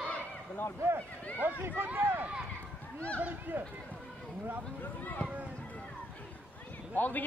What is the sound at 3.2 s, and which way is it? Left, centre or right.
Speech, right.